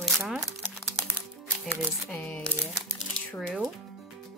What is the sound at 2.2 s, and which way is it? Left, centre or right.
Speech, centre.